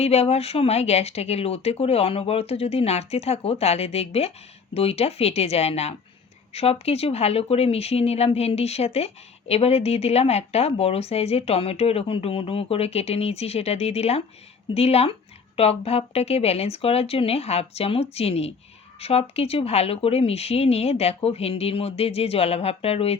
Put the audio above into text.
দই ব্যবহার সময় গ্যাসটাকে লোতে করে অনবরত যদি নাড়তে থাকো তাহলে দেখবে দইটা ফেটে যায় না। সব কিছু ভালো করে মিশিয়ে নিলাম ভেন্ডির সাথে। এবারে দিয়ে দিলাম একটা বড় সাইজের টমেটো, এরকম ডুমো ডুমো করে কেটে নিয়েছি, সেটা দিয়ে দিলাম। দিলাম টক ভাবটাকে ব্যালেন্স করার জন্যে হাফ চামচ চিনি। সব কিছু ভালো করে মিশিয়ে নিয়ে দেখো ভেন্ডির মধ্যে যে জলাভাবটা রয়েছে।